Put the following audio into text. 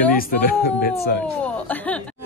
To the bedside.